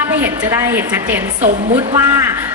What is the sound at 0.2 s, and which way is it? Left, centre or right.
A woman's voice, centre.